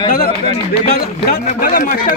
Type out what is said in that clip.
দাদা, দাদা, দাদা, মাস্টার।